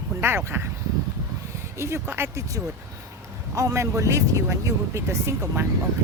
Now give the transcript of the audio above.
คุณได้หรอกค่ะ If you got attitude, all men will leave you and you will be the single mom. Okay.